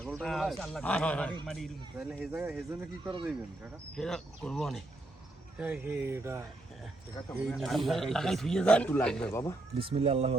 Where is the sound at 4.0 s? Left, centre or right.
Centre.